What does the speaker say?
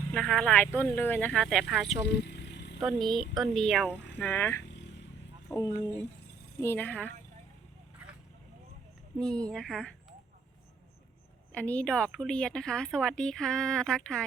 นะคะ หลายต้นเลยนะคะ แต่พาชม ต้นนี้ต้นเดียวนะ นี่นะคะ นี่นะคะ อันนี้ดอกทุเรียนนะคะ สวัสดีค่ะ ทักทาย